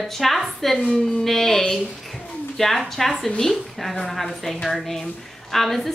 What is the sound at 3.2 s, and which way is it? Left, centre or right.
A woman's voice, centre.